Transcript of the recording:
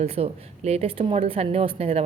Latest models అన్నీ వస్తున్నాయి కదా.